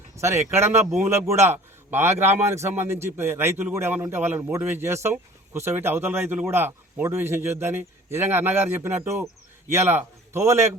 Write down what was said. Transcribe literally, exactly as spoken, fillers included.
సరే, ఎక్కడన్నా భూములకు కూడా మా గ్రామానికి సంబంధించి రైతులు కూడా ఏమైనా ఉంటే వాళ్ళని మోటివేట్ చేస్తాం. కూర్చోబెట్టి అవతల రైతులు కూడా మోటివేషన్ చేద్దని. నిజంగా అన్నగారు చెప్పినట్టు ఇవాళ తోవలేక.